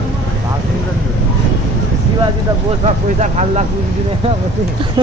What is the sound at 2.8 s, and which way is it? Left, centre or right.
Speech, right.